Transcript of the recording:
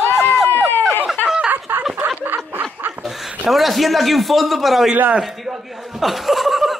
Estamos haciendo aquí un fondo para bailar.